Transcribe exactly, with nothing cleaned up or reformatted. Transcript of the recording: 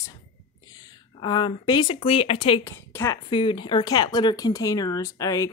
Um, basically, I take cat food or cat litter containers. I